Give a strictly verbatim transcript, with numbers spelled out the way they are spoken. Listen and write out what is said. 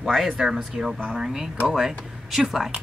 Why is there a mosquito bothering me? Go away. Shoo fly.